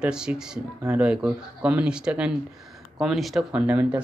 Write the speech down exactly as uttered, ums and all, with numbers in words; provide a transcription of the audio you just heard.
सिक्समा रहेको common stock and common stock fundamental।